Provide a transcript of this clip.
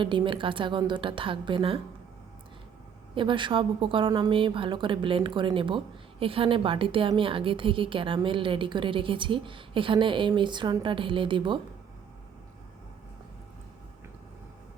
ডিমের কাঁচা গন্ধটা থাকবে না। এবার সব উপকরণ আমি ভালো করে ব্লেন্ড করে নেব। এখানে বাটিতে আমি আগে থেকে ক্যারামেল রেডি করে রেখেছি। এখানে এই মিশ্রণটা ঢেলে দিব।